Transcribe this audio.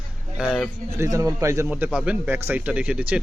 Reasonable প্রাইসের মধ্যে পাবেন। ব্যাক সাইডটা দেখিয়ে দিচ্ছি।